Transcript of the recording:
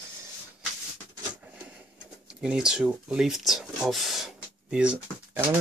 You need to lift off these elements.